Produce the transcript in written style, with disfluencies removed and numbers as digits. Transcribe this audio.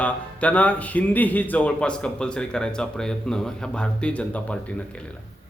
त्यांना हिंदी ही जवळपास कंपल्सरी करायचा प्रयत्न ह्या भारतीय जनता पार्टीनं केलेला आहे.